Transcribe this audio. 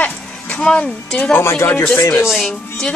Come on, do that thing you were Oh my God, you're just famous. doing. Do